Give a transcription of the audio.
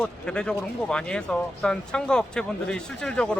대대적으로 홍보 많이 해서 일단 참가 업체분들이 실질적으로.